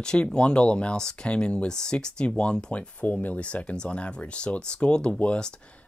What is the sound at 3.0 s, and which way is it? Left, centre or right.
Speech, left.